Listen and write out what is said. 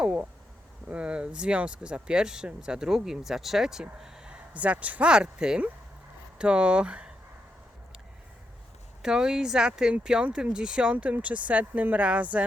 W związku za pierwszym, za drugim, za trzecim, za czwartym, to i za tym piątym, dziesiątym czy setnym razem.